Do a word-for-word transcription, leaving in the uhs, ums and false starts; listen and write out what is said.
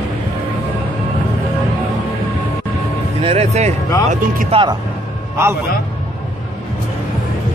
Tinerețe, Da? Adu-mi chitara. Albă. Da?